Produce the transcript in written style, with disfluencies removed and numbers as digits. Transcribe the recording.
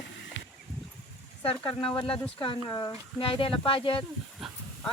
सरकारनं वल्ला दुष्काळ न्याय द्यायला पाहिजे.